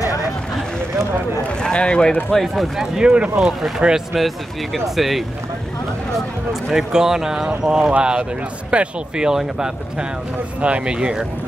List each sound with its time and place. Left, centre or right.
1.6 s speech: centre
2.3 s speech: centre
3.0 s speech: centre
6.7 s speech: centre